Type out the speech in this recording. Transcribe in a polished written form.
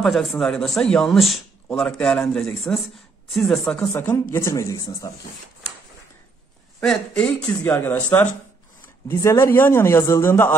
Yapacaksınız arkadaşlar? Yanlış olarak değerlendireceksiniz. Siz de sakın sakın getirmeyeceksiniz tabii ki. Evet, eğik çizgi arkadaşlar. Dizeler yan yana yazıldığında.